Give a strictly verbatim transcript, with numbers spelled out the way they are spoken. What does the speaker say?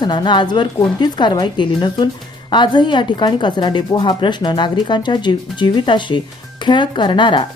प्रशासनानं आजवर कोणतीच कारवाई केली नसून आजही या ठिकाणी कचरा डेपो हा प्रश्न नागरिकांच्या जीव जीविताशी खेळ करणारा.